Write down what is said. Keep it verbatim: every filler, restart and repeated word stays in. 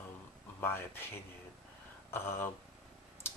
Um, my opinion. Um,